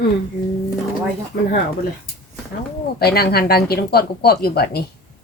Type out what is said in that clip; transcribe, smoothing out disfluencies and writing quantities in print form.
เอาไว้ มันห่าวไปเลย เอ้าไปนั่งหันดังกินน้ำก้อนกรอบๆอยู่บัดนี้